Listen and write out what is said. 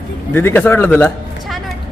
दीदी, कसं वाटलं तुला? छान.